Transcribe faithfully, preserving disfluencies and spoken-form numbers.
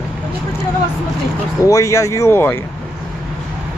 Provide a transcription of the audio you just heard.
Мне противно на вас смотреть просто. Ой-ой-ой.